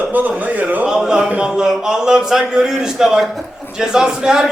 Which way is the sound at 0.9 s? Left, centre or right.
Centre.